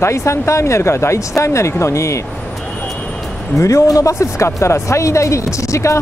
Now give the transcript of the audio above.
第3ターミナルから第1ターミナル行くのに無料のバス使ったら最大で1時間。